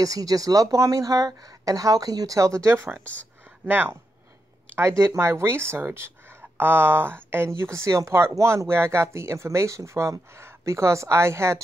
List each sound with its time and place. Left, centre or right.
0.0 s speech: right
3.6 s speech: right
4.7 s speech: right